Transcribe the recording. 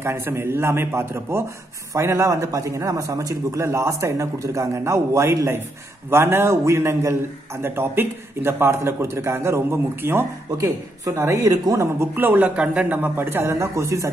Mechanism எல்லாமே பார்த்துருப்போம். ஃபைனலாக வந்து பார்த்தீங்கன்னா நம்ம சமச்சீர் புக்கில் லாஸ்ட்டாக என்ன கொடுத்துருக்காங்கன்னா வைல்ட் லைஃப், வன உயிரினங்கள், அந்த டாபிக் இந்த பாடத்தில் கொடுத்துருக்காங்க. ரொம்ப முக்கியம். ஓகே, ஸோ நிறைய இருக்கும். நம்ம புக்கில் உள்ள கண்டென்ட் நம்ம படிச்சு அதில் தான் கொஸ்டின்ஸ்.